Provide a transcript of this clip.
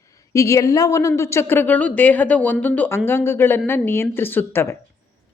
ಈಗ ಎಲ್ಲ ಒಂದೊಂದು ಚಕ್ರಗಳು ದೇಹದ ಒಂದೊಂದು ಅಂಗಾಂಗಗಳನ್ನು ನಿಯಂತ್ರಿಸುತ್ತವೆ.